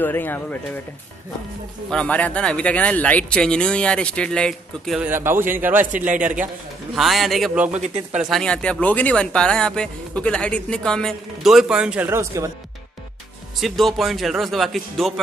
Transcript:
हो रहे हैं यहाँ पर बैठे बैठे। और हमारे यहाँ ना अभी तक है ना लाइट चेंज नहीं हुई यार, स्ट्रीट लाइट, क्योंकि बाबू चेंज करवा स्ट्रीट लाइट यार क्या। हाँ यार देखिए ब्लॉग में कितनी परेशानी आती है, ब्लॉग ही नहीं बन पा रहा है यहाँ पे क्योंकि लाइट इतनी कम है। 2 ही पॉइंट चल रहा है उसके बाद, सिर्फ 2 पॉइंट चल रहा है उसके बाकी 2।